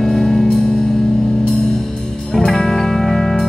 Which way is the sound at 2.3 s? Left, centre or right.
Centre.